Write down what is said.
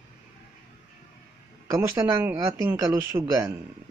Kamusta na ang ating kalusugan?